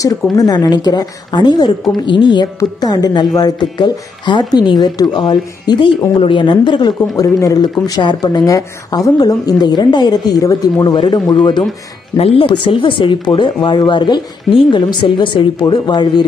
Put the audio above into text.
பிடிச்சிருக்கும்னு நான் நினைக்கிறேன். அனைவருக்கும் இனிய புத்தாண்டு நல்வாழ்த்துக்கள். Happy new year to all. இதை உங்களுடைய நண்பர்களுக்கும் உறவினர்களுக்கும் ஷேர் பண்ணுங்க. அவங்களும் இந்த 2023 வருடம் முழுவதும் நல்ல செல்வ செழிப்போடு வாழ்வார்கள். நீங்களும் செல்வ செழிப்போடு வாழ்வீர்கள்.